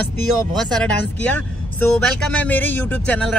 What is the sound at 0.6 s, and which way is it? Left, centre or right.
Speech, centre.